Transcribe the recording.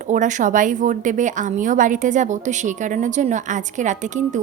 ওরা সবাই ভোট দেবে, আমিও বাড়িতে যাব, তো সেই কারণের জন্য আজকে রাতে কিন্তু।